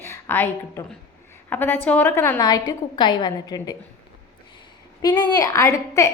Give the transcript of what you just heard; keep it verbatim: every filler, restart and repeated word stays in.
ആയി കിട്ടും. അപ്പോൾ അതാ ചോറൊക്കെ നന്നായിട്ട് കുക്കായി വന്നിട്ടുണ്ട്. പിന്നെ ഇനി അടുത്ത